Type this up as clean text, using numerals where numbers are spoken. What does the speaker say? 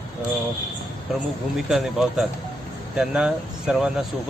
प्रमुख भूमिका निभावतात, त्यांना सर्वांना सोबत.